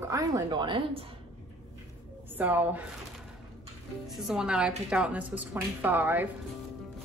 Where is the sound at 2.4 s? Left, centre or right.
Centre.